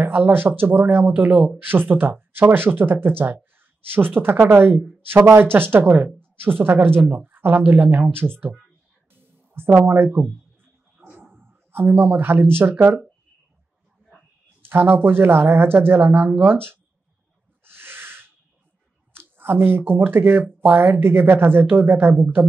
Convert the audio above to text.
আল্লাহর সবচেয়ে বড় নিয়ামত হলো সুস্থতা। সবাই সুস্থ থাকতে চায়, সুস্থ থাকাটাই সবাই চেষ্টা করে সুস্থ থাকার জন্য। আলহামদুলিল্লাহ আমি এখন সুস্থ। আসসালামু আলাইকুম, আমি মোহাম্মদ হালিম সরকার, থানা উপজেলা 2500, জেলা নারায়ণগঞ্জ। আমি কোমর থেকে পায়ের দিকে ব্যথা যেত, ব্যথায় ভুগতাম।